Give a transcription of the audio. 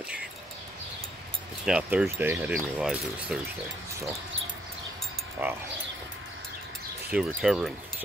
It's now Thursday. I didn't realize it was Thursday. So, wow. Still recovering.